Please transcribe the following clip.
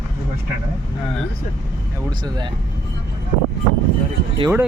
Bus stand. उडसच आहे एवढं.